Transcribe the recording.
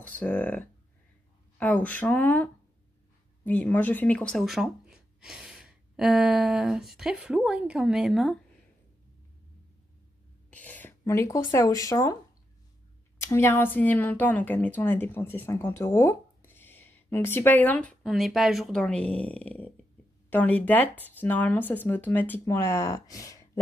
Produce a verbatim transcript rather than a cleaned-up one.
Courses à Auchan. Oui, moi je fais mes courses à Auchan. Euh, c'est très flou hein, quand même. Hein. Bon, les courses à Auchan, on vient renseigner le montant, donc admettons on a dépensé cinquante euros. Donc si par exemple on n'est pas à jour dans les, dans les dates, normalement ça se met automatiquement la,